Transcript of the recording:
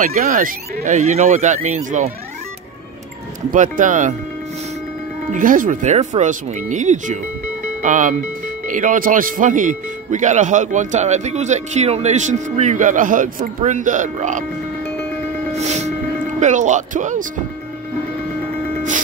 My gosh. Hey, you know what that means, though. But you guys were there for us when we needed you. You know, it's always funny. We got a hug one time. I think it was at Keno Nation 3. We got a hug from Brenda and Rob. Meant a lot to us.